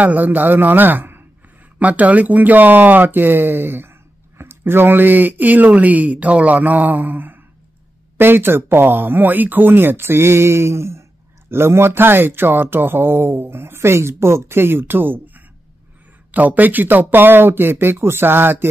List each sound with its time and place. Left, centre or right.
0.0 s speech: right
1.8 s speech: right
11.5 s speech: right